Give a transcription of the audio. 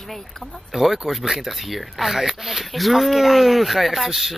Zweet, kan dat? Hooikoorts begint echt hier. Dan ga je echt, Dan heb ik gisteren al verkeerde eyeliner. Ga je echt.